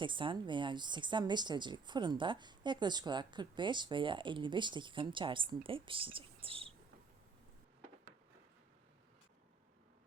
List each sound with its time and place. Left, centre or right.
0.0 s speech: centre